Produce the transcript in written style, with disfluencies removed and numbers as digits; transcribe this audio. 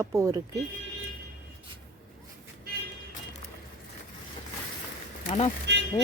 பூ இருக்குது. ஆனால் பூ.